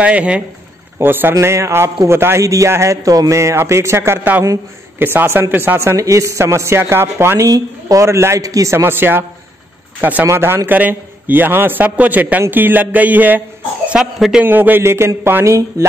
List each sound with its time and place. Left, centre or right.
0.0 s speech: centre
0.9 s speech: right
1.3 s a man's voice: right
5.8 s a man's voice: right
7.4 s a man's voice: right
13.8 s speech: centre
14.4 s a man's voice: right